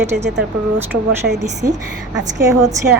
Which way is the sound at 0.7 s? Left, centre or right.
Centre.